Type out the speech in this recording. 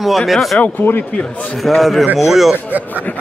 U Americi. Evo kuri pilac. Kaže Mujo.